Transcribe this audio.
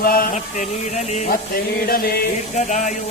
ಮತ್ತೆ ನೀಡಲಿ. ಮತ್ತೆ ನೀಡಲಿ. ದೀರ್ಘಾಯು.